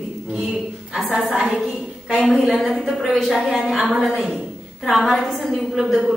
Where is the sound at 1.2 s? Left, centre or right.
Centre.